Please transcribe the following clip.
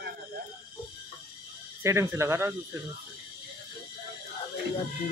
सही ढंग से लगा रहा हूँ, दूसरे ढंग से।